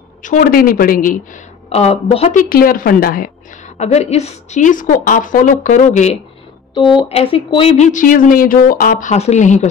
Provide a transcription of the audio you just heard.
छोड़ देनी पड़ेंगी। बहुत ही क्लियर फंडा है। अगर इस चीज़ को आप फॉलो करोगे तो ऐसी कोई भी चीज़ नहीं जो आप हासिल नहीं कर।